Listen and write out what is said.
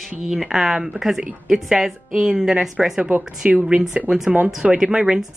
Machine because it says in the Nespresso book to rinse it once a month. So I did my rinse.